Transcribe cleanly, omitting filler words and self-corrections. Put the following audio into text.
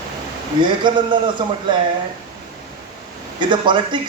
विवेकानंदानं असं म्हटलं आहे की the politics.